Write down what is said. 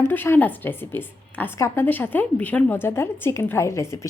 To Shahnaz recipes. আজকে আপনাদের সাথে ভীষণ মজাদার চিকেন ফ্রাইয়ের রেসিপি।